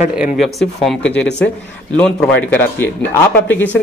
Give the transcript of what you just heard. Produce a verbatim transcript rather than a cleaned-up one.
N B F C form के जरिए से लोन प्रोवाइड कराती है। आप एप्लीकेशन।